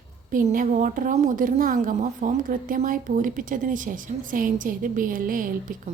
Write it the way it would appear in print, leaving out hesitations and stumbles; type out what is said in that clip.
പിന്നെ വോട്ടറോ മുതിർന്ന അംഗമോ ഫോം കൃത്യമായി പൂരിപ്പിച്ചതിന് ശേഷം സൈൻ ചെയ്ത് BLA ഏൽപ്പിക്കും.